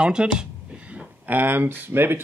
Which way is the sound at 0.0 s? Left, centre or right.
Centre.